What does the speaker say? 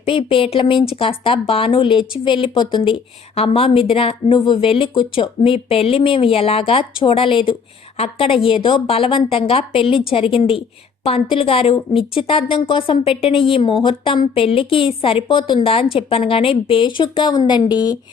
పీటల మించి కాస్త భాను లేచి వెళ్ళిపోతుంది. అమ్మ మిథున, నువ్వు వెళ్ళి కూర్చో, మీ పెళ్ళి మేము ఎలాగా చూడలేదు. అక్కడ ఏదో బలవంతంగా పెళ్లి జరిగింది. పంతులు గారు నిశ్చితార్థం కోసం పెట్టిన ఈ ముహూర్తం పెళ్లికి సరిపోతుందా అని చెప్పాను కానీ బేషుగ్గా ఉందండి.